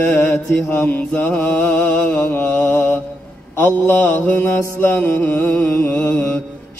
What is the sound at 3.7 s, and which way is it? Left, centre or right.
Mantra, left.